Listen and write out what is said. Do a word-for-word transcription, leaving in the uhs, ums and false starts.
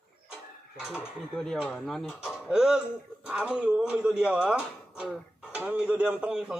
มีตัวเดียวเหรอน็อตนี่ เออถามมึงอยู่ว่ามีตัวเดียวเหรอ เออ มันมีตัวเดียวมันต้องมีสอง